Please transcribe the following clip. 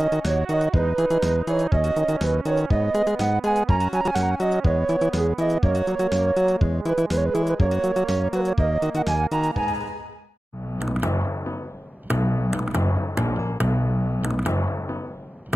(no speech)